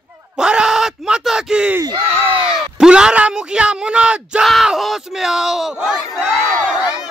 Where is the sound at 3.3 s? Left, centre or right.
Right.